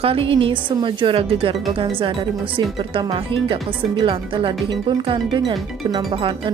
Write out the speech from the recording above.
Kali ini, semua juara Gegar Vaganza dari musim pertama hingga ke-9 telah dihimpunkan dengan penambahan.